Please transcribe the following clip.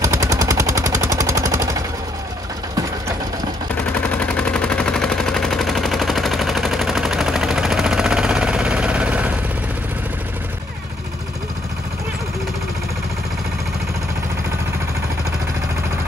(no speech)